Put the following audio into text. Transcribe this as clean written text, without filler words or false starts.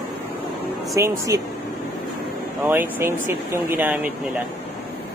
Same seat. Okay, same seat yung ginamit nila.